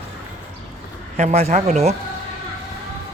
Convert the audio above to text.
แฮมมาช้ากว่าหนู